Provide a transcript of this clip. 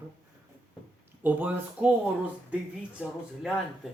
Обов'язково роздивіться, розгляньте.